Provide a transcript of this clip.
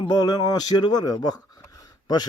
Bağlayan ağaç yeri var ya bak. Baş.